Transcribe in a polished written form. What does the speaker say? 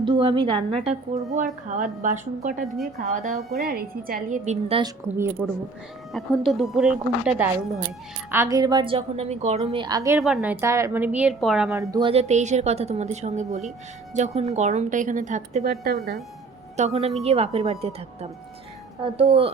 শুধু আমি রান্নাটা করব আর খাওয়া বাসন কটা ধুয়ে খাওয়া দাওয়া করে আর এসি চালিয়ে বিন্দাস ঘুমিয়ে পড়বো। এখন তো দুপুরের ঘুমটা দারুণ হয়। আগের বার যখন আমি গরমে, আগের বার নয়, তার মানে বিয়ের পর আমার 2023-এর কথা তোমাদের সঙ্গে বলি, যখন গরমটা এখানে থাকতে পারতাম না, তখন আমি গিয়ে বাপের বাড়িতে থাকতাম। তো।